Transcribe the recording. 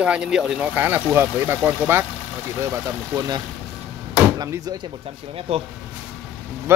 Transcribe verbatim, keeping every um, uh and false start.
Hai nhiên liệu thì nó khá là phù hợp với bà con cô bác, nó chỉ rơi vào tầm khuôn năm lít rưỡi trên một trăm ki lô mét thôi.